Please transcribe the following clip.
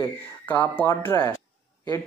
காப்பாற்ற.